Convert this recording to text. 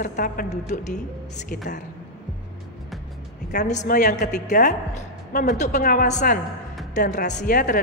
Serta penduduk di sekitar. Mekanisme yang ketiga, membentuk pengawasan dan razia.